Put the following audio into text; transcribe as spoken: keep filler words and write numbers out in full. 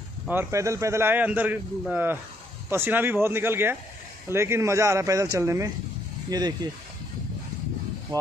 और पैदल पैदल आए अंदर, पसीना भी बहुत निकल गया, लेकिन मज़ा आ रहा है पैदल चलने में। ये देखिए।